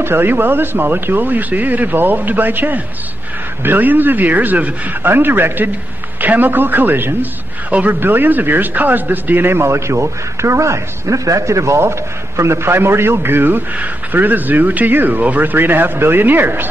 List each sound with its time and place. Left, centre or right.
0.0 s speech: right